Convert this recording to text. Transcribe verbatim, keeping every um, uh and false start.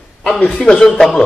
A mi hring a chuan tam lo.